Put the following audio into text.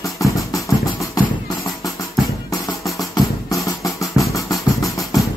(no speech)